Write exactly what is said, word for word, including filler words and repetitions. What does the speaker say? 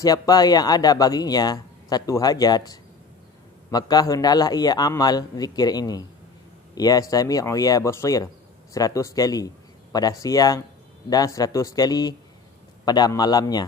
Siapa yang ada baginya satu hajat, maka hendaklah ia amal zikir ini. Ya Sami'u Ya Basir seratus kali pada siang dan seratus kali pada malamnya.